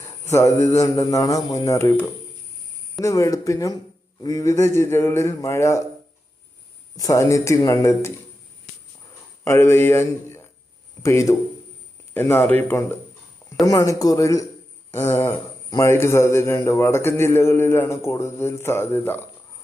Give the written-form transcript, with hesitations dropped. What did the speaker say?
സാധ്യതയുണ്ടെന്നാണ് മുന്നറിയിപ്പ്. ഇന്ന് വെളുപ്പിനും വിവിധ ജില്ലകളിൽ മഴ സാന്നിധ്യം കണ്ടെത്തി. മഴ പെയ്തു എന്ന അറിയിപ്പുണ്ട്. ഒരു മണിക്കൂറിൽ മഴയ്ക്ക് സാധ്യതയുണ്ട്. വടക്കൻ ജില്ലകളിലാണ് കൂടുതൽ സാധ്യത.